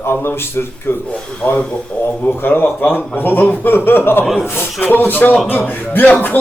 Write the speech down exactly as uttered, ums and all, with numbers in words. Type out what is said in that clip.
Anlamıştır. Kö- o- Abi o Aboubakar'a bak lan oğlum. Çok şey Konuşamadım. Bir an.